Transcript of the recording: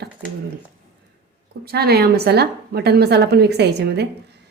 टाकते वरून. खूप छान आहे हा मसाला. मटन मसाला पण मिक्स आहे याच्यामध्ये.